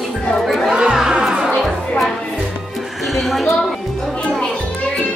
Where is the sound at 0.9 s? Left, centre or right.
Centre.